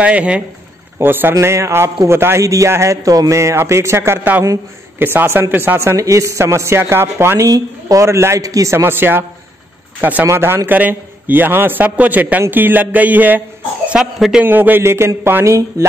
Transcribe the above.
रहे हैं और सर ने आपको बता ही दिया है। तो मैं अपेक्षा करता हूं कि शासन प्रशासन इस समस्या का, पानी और लाइट की समस्या का समाधान करें। यहाँ सब कुछ है, टंकी लग गई है, सब फिटिंग हो गई, लेकिन पानी।